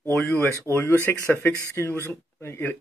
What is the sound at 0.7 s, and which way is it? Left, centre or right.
Speech, left.